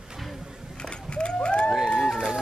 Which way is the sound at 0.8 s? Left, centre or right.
Left.